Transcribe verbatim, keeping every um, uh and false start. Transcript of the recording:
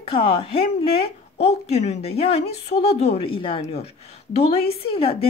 K hem L ok yönünde, yani sola doğru ilerliyor. Dolayısıyla